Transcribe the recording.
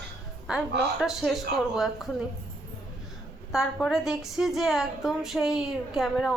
আমি ব্লগটা শেষ করব এক্ষুনি। তারপরে দেখছি যে একদম সেই ক্যামেরা।